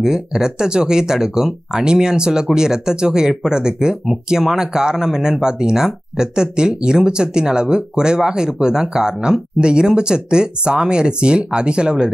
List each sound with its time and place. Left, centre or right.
0.0 s speech: centre